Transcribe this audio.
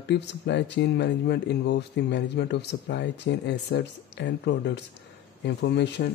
Active supply chain management involves the management of supply chain assets and products, information.